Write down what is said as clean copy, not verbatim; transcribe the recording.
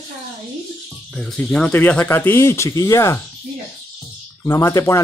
Pero si yo no te voy a sacar a ti, chiquilla. Mira. Nada más te pones.